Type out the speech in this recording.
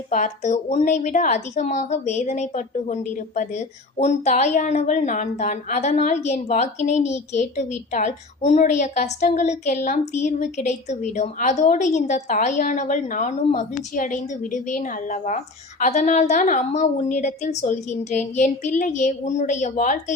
பார்த்து, உன்னை விட அதிகமாக வேதனைப்பட்டு கொண்டிருப்பது உன் தாயானவள் நான் தான். அதனால் என் வாக்கினை நீ கேட்டுவிட்டால் உன்னுடைய கஷ்டங்களுக்கெல்லாம் தீர்வு கிடைத்துவிடும். அதோடு இந்த தாயானவள் நானும் மகிழ்ச்சி அடைந்து விடுவேன் அல்லவா? அதனால்தான் அம்மா உன்னிடத்தில் சொல்கின்றேன். என் பிள்ளையே, உன்னுடைய வாழ்க்கை.